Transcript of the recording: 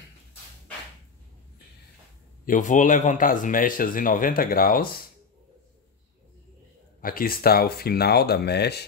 Eu vou levantar as mechas em 90 graus. Aqui está o final da mecha.